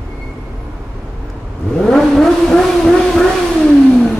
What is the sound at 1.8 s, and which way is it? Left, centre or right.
Vehicle, centre.